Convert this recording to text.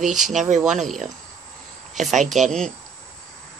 Each and every one of you. If I didn't,